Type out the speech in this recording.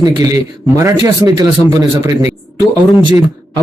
केले, मराठी अस्मितेला संपवण्याचा प्रयत्न. तो औरंगजेब.